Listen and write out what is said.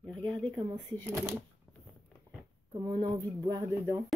Et regardez comment c'est joli. Comme on a envie de boire dedans.